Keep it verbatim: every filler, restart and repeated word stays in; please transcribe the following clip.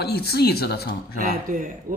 一只一只的称是吧？哎，对，我。